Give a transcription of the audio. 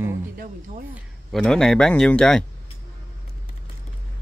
Đâu mình thối. Rồi nửa này bán nhiêu con trai?